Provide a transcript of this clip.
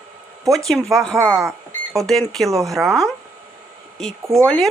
Потім вага 1 кг і колір.